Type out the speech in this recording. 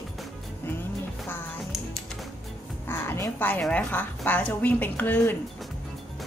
นี่มีไฟ อันนี้ไฟเห็นไหมคะ ไฟก็จะวิ่งเป็นคลื่น